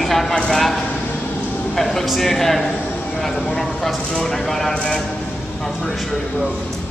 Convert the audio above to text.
Had my back, had hooks in, had the one arm across the throat, and I got out of that. I'm pretty sure he broke.